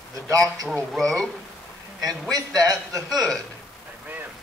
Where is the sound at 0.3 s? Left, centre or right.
Right.